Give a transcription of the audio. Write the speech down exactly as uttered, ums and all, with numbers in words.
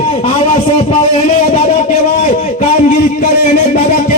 આવાસો અપાવે એને દાદા કહેવાય, કામગીરી કરે એને દાદા.